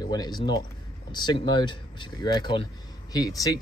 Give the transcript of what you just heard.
When it is not on sync mode, you've got your aircon, heated seats.